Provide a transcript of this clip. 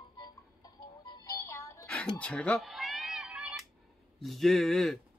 제가 이게.